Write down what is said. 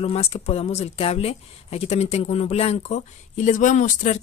Lo más que podamos del cable. Aquí también tengo uno blanco y les voy a mostrar.